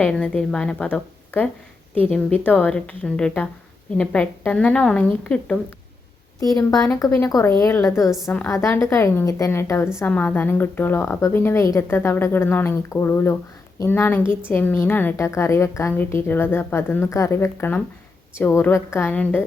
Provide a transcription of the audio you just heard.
ഉണ്ടായിരുന്നു തിരുമ്പാൻ. അപ്പോൾ അതൊക്കെ തിരുമ്പി തോരട്ടിട്ടുണ്ട് കേട്ടോ. പിന്നെ പെട്ടെന്ന് തന്നെ ഉണങ്ങിക്കിട്ടും. തിരുമ്പാനൊക്കെ പിന്നെ കുറേ ഉള്ള ദിവസം അതാണ്ട് കഴിഞ്ഞെങ്കിൽ തന്നെ കേട്ടോ ഒരു സമാധാനം കിട്ടുള്ളൂ. അപ്പോൾ പിന്നെ വെയിലത്ത് അത് അവിടെ കിടന്ന് ഉണങ്ങിക്കോളൂല്ലോ. ഇന്നാണെങ്കിൽ ചെമ്മീനാണ് കേട്ടോ കറി വെക്കാൻ കിട്ടിയിട്ടുള്ളത്. അപ്പോൾ അതൊന്ന് കറി വെക്കണം, ചോറ് വെക്കാനുണ്ട്.